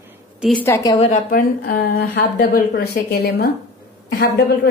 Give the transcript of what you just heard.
30 टाक्यावर आपण half double crochet केले. मग half double.